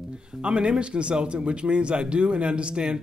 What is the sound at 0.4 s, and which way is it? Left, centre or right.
Speech, right.